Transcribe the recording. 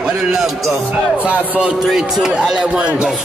Where the love go? 5, 4, 3, 2, I let one go.